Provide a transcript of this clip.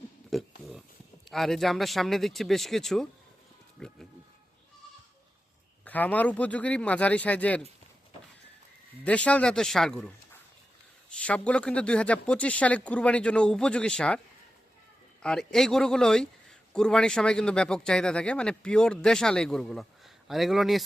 আর এই যে আমরা সামনে দেখছি বেশ কিছু খামার উপযোগী মাঝারি সাইজের দেশাল জাতের ষাঁড় গরু। সবগুলো কিন্তু 2025 সালে কুরবানির জন্য উপযোগী সার। আর এই গরুগুলোই কুরবানির সময় কিন্তু ব্যাপক চাহিদা থাকে, মানে পিওর দেশাল এই গরুগুলো। আর এগুলো নিয়ে।